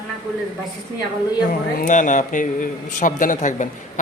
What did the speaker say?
না করলে বাইসেস নিয়ে আবার লইয়া পড়ে। না না, আপনি সাবধানে থাকবেন।